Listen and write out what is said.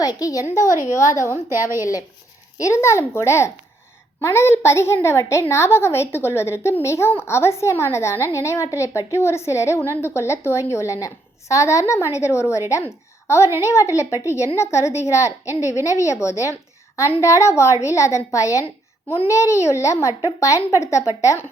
வைக்க எந்த ஒரு விவாதமும் தேவையில்லை. இருந்தாலும் கூட மனதில் பதிகின்றவற்றை ஞாபகம் வைத்துக் கொள்வதற்கு மிகவும் அவசியமானதான நினைவாற்றலை பற்றி ஒரு சிலரை உணர்ந்து கொள்ள துவங்கியுள்ளன. சாதாரண மனிதர் ஒருவரிடம் அவர் நினைவாற்றலை பற்றி என்ன கருதுகிறார் என்று வினவிய போது, அன்றாட வாழ்வில் அதன் பயன், முன்னேறியுள்ள மற்றும் பயன்படுத்தப்பட்ட.